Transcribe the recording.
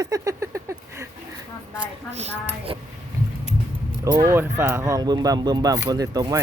ทำได้ทำได้ โอ้ยฝ่าห้องบึมบัมบึมบัมฝนสิตกไหม